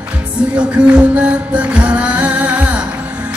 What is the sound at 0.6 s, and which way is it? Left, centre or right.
Music, centre.